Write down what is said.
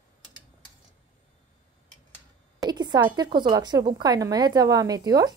2 saattir kozalak şurubum kaynamaya devam ediyor.